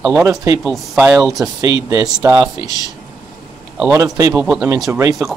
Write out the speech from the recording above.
A lot of people fail to feed their starfish. A lot of people put them into reef